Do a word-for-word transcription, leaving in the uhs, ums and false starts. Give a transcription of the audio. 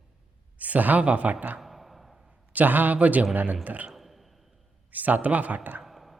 सहावा फाटा, चहा व जेवणानंतर. सातवा फाटा.